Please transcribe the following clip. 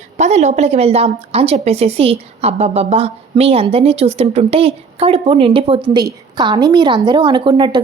పద లోపలికి వెళ్దాం అని చెప్పేసేసి, అబ్బబ్బబ్బా మీ అందరినీ చూస్తుంటుంటే కడుపు నిండిపోతుంది. కానీ మీరందరూ అనుకున్నట్టుగా.